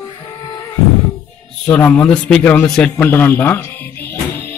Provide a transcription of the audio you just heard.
So நம்ம வந்து ஸ்பீக்கரை வந்து செட் பண்ணிட்டோம் நண்பா.